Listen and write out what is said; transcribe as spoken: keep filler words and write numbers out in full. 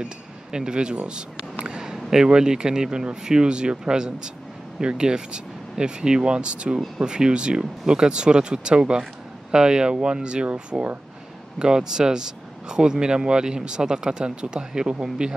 Individuals. A wali can even refuse your present, your gift, if he wants to refuse you. Look at Surah At-Tawbah, Ayah one oh four. God says, خُذْ مِنْ أَمْوَالِهِمْ صَدَقَةً تُطَهِّرُهُمْ بِهَا.